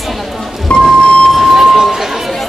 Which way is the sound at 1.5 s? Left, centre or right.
Centre.